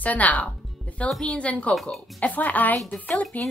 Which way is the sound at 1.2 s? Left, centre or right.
Left.